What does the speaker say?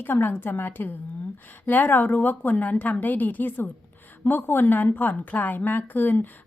กำลังจะมาถึง และเรารู้ว่าคุณนั้นทำได้ดีที่สุด เมื่อคุณนั้นผ่อนคลายมากขึ้น